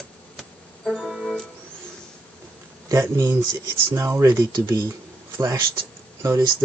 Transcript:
That means it's now ready to be flashed. Notice